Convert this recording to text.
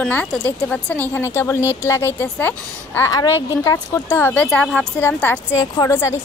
না। তো দেখতে পাচ্ছেন এখানে কেবল নেট লাগাইতেছে, আরও একদিন কাজ করতে হবে। যা ভাবছিলাম তার চেয়ে খরচ আর।